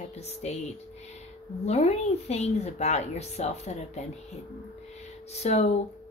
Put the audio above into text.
Type of state, learning things about yourself that have been hidden. So